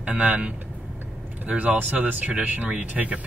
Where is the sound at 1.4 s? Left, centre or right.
Right.